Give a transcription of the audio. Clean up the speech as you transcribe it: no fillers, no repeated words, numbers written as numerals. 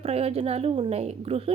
ప్రయోజనాలు ఉన్నాయి.